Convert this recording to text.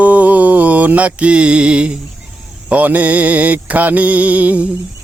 নাকি অনেকখানি।